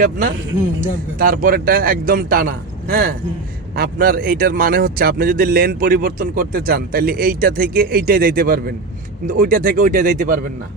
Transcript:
আপনার তারপরেরটা একদম টানা। হ্যাঁ, আপনার এইটার মানে হচ্ছে আপনি যদি লেন পরিবর্তন করতে চান তাহলে এইটা থেকে এইটাই যাইতে পারবেন, কিন্তু ওইটা থেকে ওইটাই যাইতে পারবেন না।